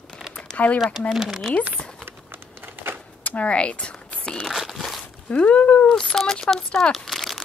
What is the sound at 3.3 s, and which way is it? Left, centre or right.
Speech, left.